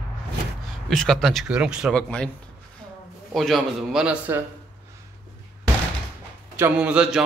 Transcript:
Üst kattan çıkıyorum, kusura bakmayın. Ocağımızın vanası. Camımıza cam.